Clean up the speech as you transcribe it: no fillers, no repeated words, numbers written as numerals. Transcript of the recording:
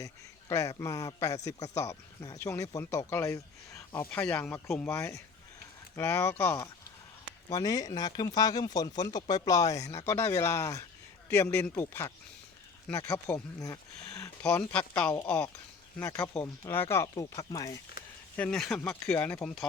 แกลบมา 80 กระสอบนะช่วงนี้ฝนตกก็เลยเอาผ้ายางมาคลุมไว้ แล้วก็ วันนี้นะครึ้มฟ้าครึ้มฝนฝนตกปล่อยๆนะก็ได้เวลาเตรียมดินปลูกผัก นะครับผมนะ ถอนผักเก่าออกนะครับผมแล้วก็ปลูกผักใหม่ เช่นเนี้ยมะเขือเนี่ยผมถอน